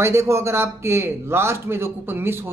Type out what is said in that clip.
भाई देखो, अगर आपके लास्ट में जो कूपन मिस हो